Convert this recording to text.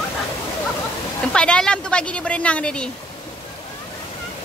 Tempat dalam tu bagi dia berenang, Daddy.